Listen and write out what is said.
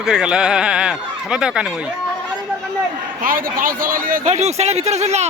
করে গেল। হ্যাঁ, খাবার দাও কানে ওই। ঢুকছে ভিতরে চল।